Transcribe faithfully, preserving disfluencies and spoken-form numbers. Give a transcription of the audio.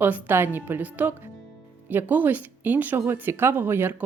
Останній пелюсток якогось іншого цікавого яркого.